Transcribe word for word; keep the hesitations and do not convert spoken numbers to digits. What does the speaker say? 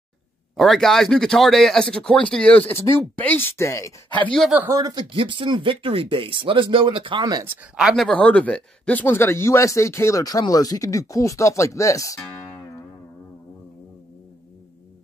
All right, guys, new guitar day at Essex Recording Studios. It's new bass day. Have you ever heard of the Gibson Victory Bass? Let us know in the comments. I've never heard of it. This one's got a U S A Kahler tremolo, so you can do cool stuff like this.